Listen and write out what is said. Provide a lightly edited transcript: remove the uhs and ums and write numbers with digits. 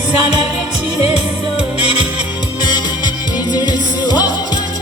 사랑에 취했어. 잊을 수 없는.